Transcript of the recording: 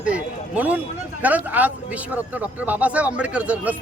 म्हणून खरंच आज विश्वरत्न डॉक्टर बाबासाहेब आंबेडकर जर नसते.